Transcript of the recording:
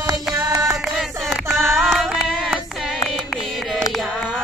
याद सतावे सै, मेरे यार।